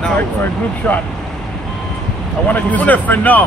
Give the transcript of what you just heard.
For a group shot. I want to use it.